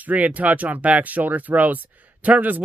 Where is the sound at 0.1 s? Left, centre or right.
Right.